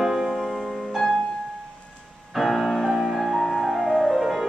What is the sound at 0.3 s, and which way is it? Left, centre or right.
Music, centre.